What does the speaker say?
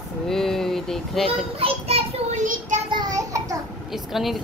देख रहे थे इसका नहीं।